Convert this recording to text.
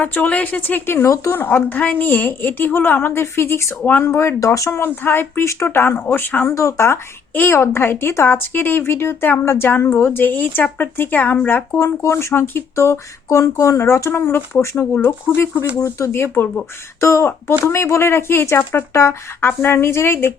চলে এসেছে একটি নতুন অধ্যায় নিয়ে। এটি হলো আমাদের ফিজিক্স 1 বইয়ের দশম অধ্যায়, পৃষ্ঠটান ও সান্দ্রতা, এই অধ্যায়টি। তো আজকের এই ভিডিওতে আমরা জানবো যে এই চ্যাপ্টার থেকে আমরা কোন কোন সংক্ষিপ্ত, কোন কোন রচনামূলক প্রশ্নগুলো খুবই খুবই গুরুত্ব দিয়ে পড়ব। তো প্রথমেই বলে রাখি, এই চ্যাপ্টারটা আপনারা নিজেরাই দেখতে